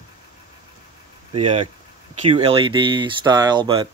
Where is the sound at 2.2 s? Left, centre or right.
Centre.